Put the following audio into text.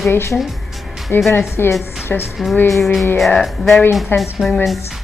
You're gonna see it's just really, really a very intense moment.